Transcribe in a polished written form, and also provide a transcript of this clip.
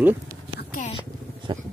Oke.